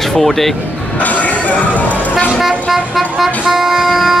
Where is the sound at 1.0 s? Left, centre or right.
Left.